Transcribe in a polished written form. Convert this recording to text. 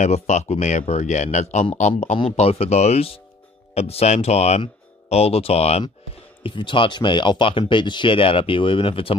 Never fuck with me ever again. I'm both of those at the same time, all the time. If you touch me, I'll fucking beat the shit out of you, even if it's a